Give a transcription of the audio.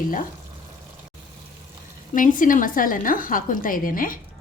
ಇಲ್ಲ. ಮೆಣಸಿನ ಮಸಾಲನ ಹಾಕೊತಾ ಇದ್ದೇನೆ.